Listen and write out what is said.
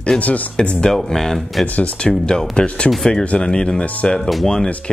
It's dope, man. It's just too dope. There's two figures that I need in this set. The one is